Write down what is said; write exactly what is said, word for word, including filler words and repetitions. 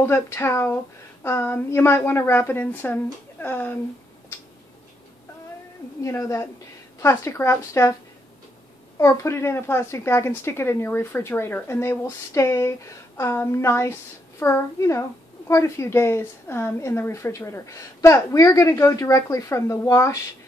Up towel. Um, you might want to wrap it in some, um, uh, you know, that plastic wrap stuff, or put it in a plastic bag and stick it in your refrigerator, and they will stay um, nice for, you know, quite a few days um, in the refrigerator. But we're gonna go directly from the wash.